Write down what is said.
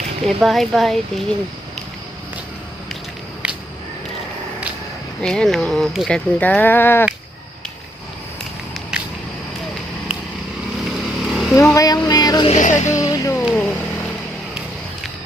May bahay-bahay din. Ayan oh, ang ganda. Ano kayang meron doon sa dulo?